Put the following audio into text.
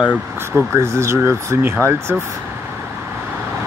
Сколько здесь живет сенегальцев.